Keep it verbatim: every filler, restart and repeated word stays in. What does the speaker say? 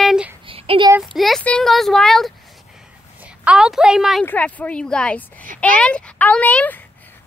And, and if this thing goes wild, I'll play Minecraft for you guys. And I'll name.